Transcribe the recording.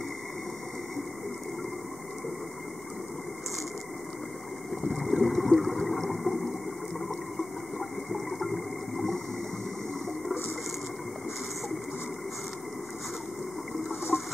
(no speech)